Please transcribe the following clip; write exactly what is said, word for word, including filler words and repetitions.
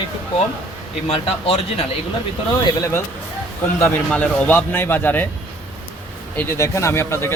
একটু কম। এই মালটা অরিজিনাল, এগুলোর ভিতরেও অ্যাভেলেবেল, কম দামের মালের অভাব নাই বাজারে। এই যে দেখেন, আমি আপনাদেরকে।